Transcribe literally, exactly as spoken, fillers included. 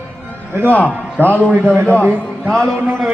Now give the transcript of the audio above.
மெதுவா. கால் ஊனிட்டாங்க தம்பி. கால் ஒண்ணு.